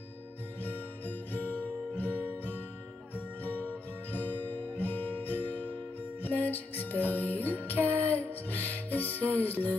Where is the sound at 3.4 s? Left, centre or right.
Left.